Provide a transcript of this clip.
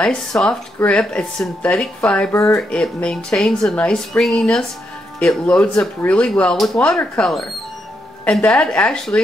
Nice soft grip. It's synthetic fiber. It maintains a nice springiness. It loads up really well with watercolor. And that actually